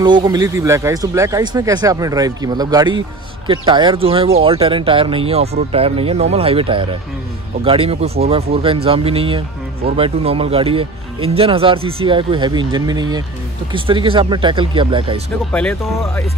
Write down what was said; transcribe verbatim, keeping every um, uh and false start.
लोगों को मिली थी ब्लैक आइस, तो ब्लैक आइस में कैसे आपने ड्राइव की? मतलब गाड़ी के टायर जो है वो all terrain tyre नहीं है, of road tyre नहीं है, normal highway tyre है, और गाड़ी में कोई four by four का इंतजाम भी नहीं है, four by two normal गाड़ी है, इंजन हज़ार सीसी का है, कोई हैवी इंजन भी नहीं है, तो किस तरीके से आपने टैकल किया ब्लैक आइस? देखो पहले तो।